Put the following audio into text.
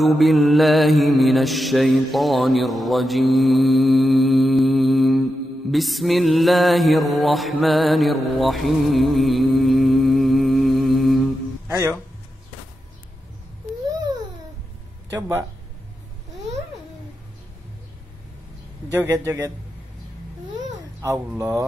Billahi minasyaitonir rajim. Bismillahirrahmanirrahim. Ayo. Coba. Joget-joget. Allah.